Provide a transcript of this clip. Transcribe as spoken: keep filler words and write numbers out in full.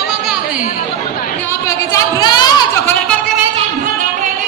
Makane. Ya apa iki Chandra, aja golek parkir ae Chandra nang mrene.